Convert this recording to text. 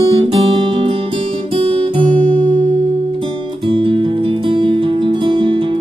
(no speech)